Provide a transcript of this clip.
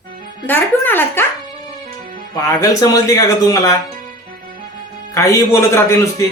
दारू पिऊन आलात का? पागल समजली का ग तू मला? काही बोलत राहते नुसती.